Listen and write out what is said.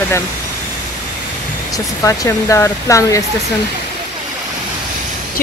Vedem ce o să facem, dar planul este să...